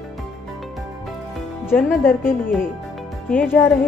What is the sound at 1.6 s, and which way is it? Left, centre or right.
Speech, centre.